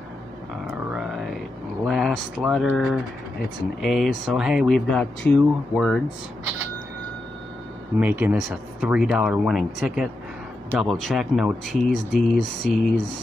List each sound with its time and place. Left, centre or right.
0.7 s a sound: centre
1.9 s speech: centre
8.0 s speech: centre
11.7 s speech: left
12.1 s speech: centre